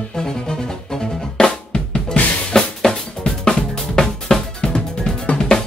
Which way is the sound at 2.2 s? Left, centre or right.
Left.